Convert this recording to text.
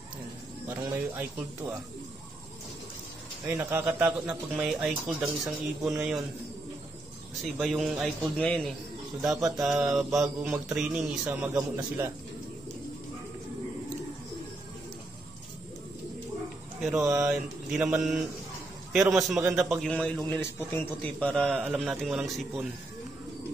Ayan, parang may eye cold to ah. Ay, nakakatakot na pag may eye cold ang isang ibon ngayon. Kasi iba yung eye cold ngayon eh. So dapat bago mag-training isa magamot na sila. Pero hindi naman, pero mas maganda pag yung mga ilong nila is puting-puti para alam natin walang sipon.